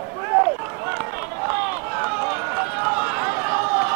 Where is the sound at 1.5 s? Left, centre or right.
Right.